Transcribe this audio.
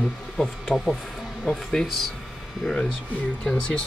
Of top of this here, as you can see.